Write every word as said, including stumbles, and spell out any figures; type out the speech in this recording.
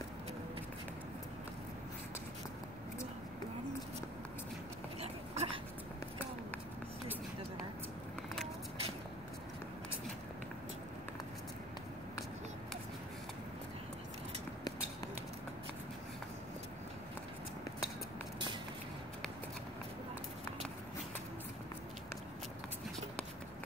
Ready? Go. Does it hurt? No. Okay, let's go.